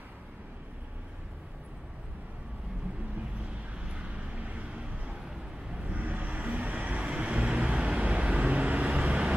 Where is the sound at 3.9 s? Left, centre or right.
Right.